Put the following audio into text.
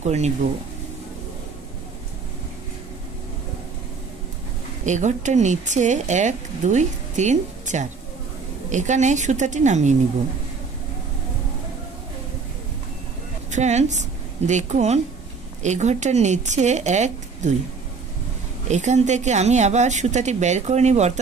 করে নিব। এ ঘরটার নিচে 1 2 3 4, এখানে সুতাটি নামিয়ে নিব। ফ্রেন্ডস দেখুন, এ ঘরটার নিচে 1 2, এখান থেকে আমি আবার সুতাটি বের করে নিব। অর্থাৎ।